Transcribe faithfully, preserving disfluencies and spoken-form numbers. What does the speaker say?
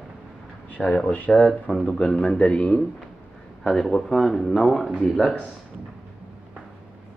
شارع أورشاد، فندق المندرين. هذه الغرفة من نوع ديلاكس.